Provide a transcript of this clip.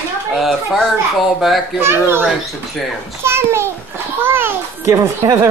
Fire and fall back, give the rear ranks a chance. Give the